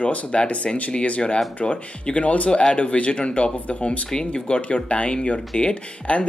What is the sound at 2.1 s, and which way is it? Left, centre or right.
Speech, left.